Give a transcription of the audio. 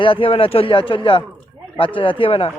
যেতে হবে না, চল যা চল যা, বাচ্চা যেতে হবে না।